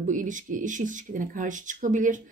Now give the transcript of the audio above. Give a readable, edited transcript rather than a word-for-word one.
Bu ilişki, iş ilişkilerine karşı çıkabilir.